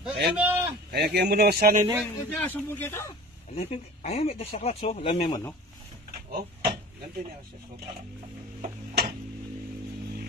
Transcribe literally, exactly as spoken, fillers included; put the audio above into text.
Kaya, kaya kaya mo na sana niya. Kaya sumbol kita. Ay, may sa clutch, oh. Lami mo, no? Oh, nanti niya siya. So.